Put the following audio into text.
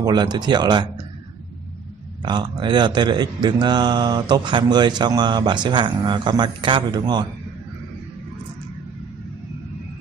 Một lần giới thiệu này. Đó, bây giờ TRX đứng top 20 trong bảng xếp hạng CoinMarketCap thì đúng rồi.